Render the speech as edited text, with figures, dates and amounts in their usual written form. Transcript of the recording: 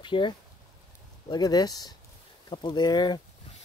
Here. Look at this. Couple there.